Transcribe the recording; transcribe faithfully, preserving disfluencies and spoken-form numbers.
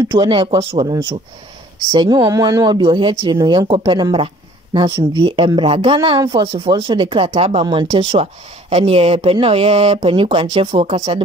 Tuo na ɛkɔ soɔ no nso, sɛ nye wɔn ano ɔde ɔhɛ akyire no, yɛnkɔpɛ no mmra na asomdwie mmra. Ghana Armed Force foɔ nso de krataa aba mmɔnten so a ɛneɛ panin a ɔyɛ panin kwankyerɛfoɔ kasa de.